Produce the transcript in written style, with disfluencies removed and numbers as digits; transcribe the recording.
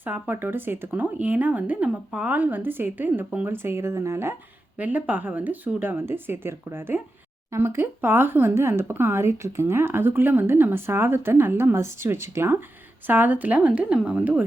சாப்பாட்டோடு சேர்த்துக்கணும். ஏன்னா வந்து நம்ம பால் வந்து சேர்த்து இந்த பொங்கல் செய்கிறதுனால வெள்ளைப்பாகை வந்து சூடாக வந்து சேர்த்திடக்கூடாது. நமக்கு பாகு வந்து அந்த பக்கம் ஆறிட்டுருக்குங்க. அதுக்குள்ளே வந்து நம்ம சாதத்தை நல்லா மசிச்சு வச்சுக்கலாம். சாதத்தில் வந்து நம்ம வந்து ஒரு